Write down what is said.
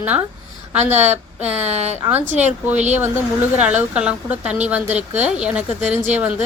அந்த ஆஞ்சநேயர் கோயிலே வந்து முழுகிற அளவுக்கெல்லாம் கூட தண்ணி வந்திருக்கு எனக்கு தெரிஞ்சே வந்து.